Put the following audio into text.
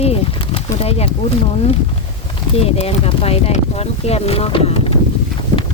ผู้ใดอยากอุดหนุน เจ๊แดงกับไปได้ขอนแก่นเนาะค่ะ